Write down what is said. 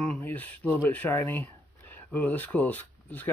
He's a little bit shiny. Oh, this cool. This